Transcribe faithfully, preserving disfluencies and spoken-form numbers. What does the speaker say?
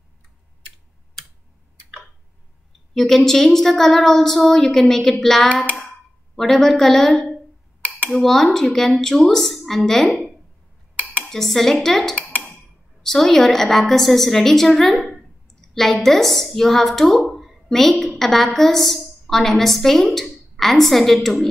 You can change the color also. You can make it black, whatever color you want, you can choose and then just select it. So your abacus is ready, children. Like this, you have to make abacus on M S Paint and send it to me.